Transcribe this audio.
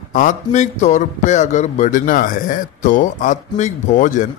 आत्मिक तौर पे अगर बढ़ना है तो आत्मिक भोजन।